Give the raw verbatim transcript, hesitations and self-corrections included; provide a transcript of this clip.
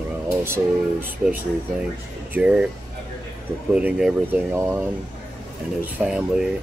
I also especially thank Jarrett for putting everything on and his family.